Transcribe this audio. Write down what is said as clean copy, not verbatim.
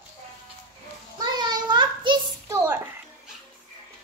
Mommy, I lock this door.